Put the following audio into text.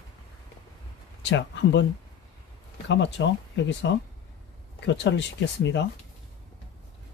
자, 한번 감았죠? 여기서 교차를 시켰습니다.